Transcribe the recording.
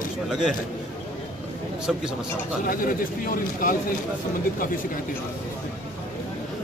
उसमें लगे हैं, सबकी समस्या का हल। रजिस्ट्री और इंतकाल से संबंधित काफ़ी शिकायतें हैं।